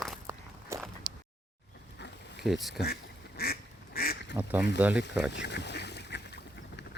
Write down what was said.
Кицька. А там далі качка.